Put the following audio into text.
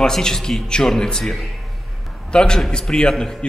Классический черный цвет. Также из приятных и